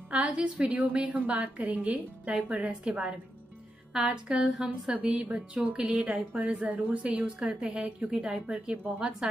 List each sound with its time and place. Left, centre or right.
0.1 s a woman's voice: right
3.9 s a woman's voice: centre
7.2 s a woman's voice: centre
8.7 s speech: right
9.2 s speech: centre